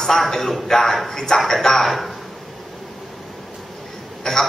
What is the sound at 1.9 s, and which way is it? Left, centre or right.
Speech, centre.